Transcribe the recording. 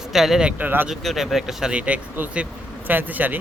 স্টাইলের একটা রাজকীয় টাইপের একটা শাড়ি, এটা এক্সক্লুসিভ ফ্যান্সি শাড়ি।